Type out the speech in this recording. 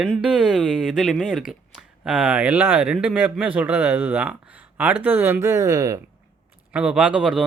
ரெண்டு இதுலேயுமே இருக்குது. எல்லா ரெண்டு மேப்புமே சொல்கிறது அதுதான். அடுத்தது வந்து நம்ம பார்க்க போகிறது.